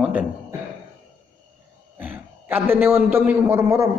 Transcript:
Ngoten. Katene untung niku moro-moro.